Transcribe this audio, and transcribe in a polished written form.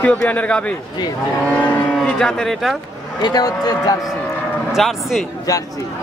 দ্বিতীয় বিয়ানের গাভী। জি জি। কি জাতের এটা? এটা হচ্ছে jersey. Jersey. Jersey.